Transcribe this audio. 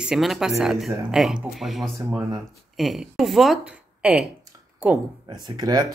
Semana passada. Um pouco mais de uma semana. É. O voto é como? É secreto.